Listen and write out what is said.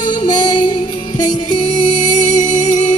未停電。